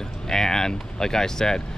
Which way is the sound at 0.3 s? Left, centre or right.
Centre.